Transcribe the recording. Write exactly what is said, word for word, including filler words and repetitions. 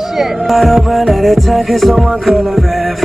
Shit. I don't run out of time, cause someone call a ref.